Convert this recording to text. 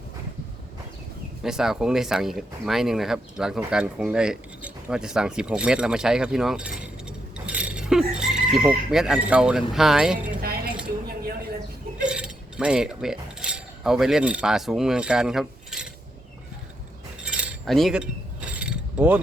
ไม่ทราบคงได้สั่งอีกไม้หนึ่งนะครับ หลังสงกรานต์คงได้ว่าจะสั่ง 16 เมตรแล้วมาใช้ครับพี่น้อง 16 เมตรอันเก่านั้นหาย ใช้แรงสูงอย่างเดียวนี่แหละ ไม่เอาไปเล่นป่าสูงเมืองการครับ อันนี้ก็ โอ้